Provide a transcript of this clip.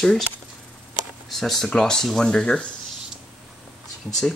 Series. So that's the Glossy Wonder here, as you can see.